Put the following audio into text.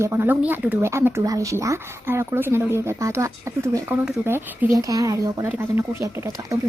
ပေါ့နော်။လုံးနည်းကအတူတူပဲ app မတူတာပဲရှိတာ။အဲ့တော့ကိုလိုချင်တဲ့လုပ်လေးကိုပဲပါတော့အတူတူပဲအကုန်လုံးအတူတူပဲ VPN ခံရတာတွေရောပေါ့နော်။ဒီမှာဆိုနှစ်ခုရှိရတဲ့အတွက်သူအသုံးပြု